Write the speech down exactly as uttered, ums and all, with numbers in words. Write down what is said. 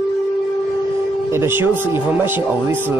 It shows information of this.